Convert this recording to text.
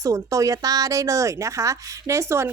ศูนย์โตโยต้าได้เลยนะคะ ในส่วน